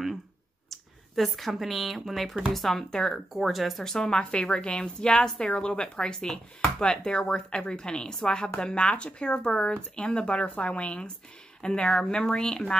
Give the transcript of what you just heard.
This company, when they produce them, they're gorgeous. They're some of my favorite games. Yes, they're a little bit pricey, but they're worth every penny. So I have the Match a Pair of Birds and the Butterfly Wings, and they're memory